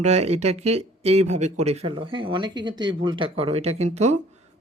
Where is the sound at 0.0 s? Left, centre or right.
Right.